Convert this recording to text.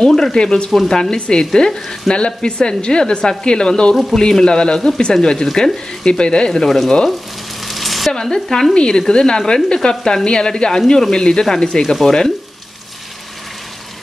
3 table spoon தண்ணி சேர்த்து நல்லா பிசைஞ்சு அந்த சக்கையில் வந்து ஒரு புளியும் இல்லாத அளவுக்கு பிசைஞ்சு வச்சுருக்கேன். இப்போ இதை இதில் விடுங்க. இதில் வந்து தண்ணி இருக்குது. நான் 2 கப் தண்ணி அல்லாட்டிக்கு 500 மில்லி லிட்டர் தண்ணி சேர்க்க போகிறேன்.